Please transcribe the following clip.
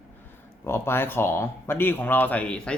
ต่อไปของบัดดี้ของเราใส่ไซส์